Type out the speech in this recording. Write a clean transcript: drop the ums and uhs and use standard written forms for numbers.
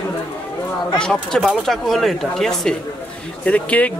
আর সবচেয়ে ভালো চাকু হলো এটা, ঠিক আছে? এতে কেক।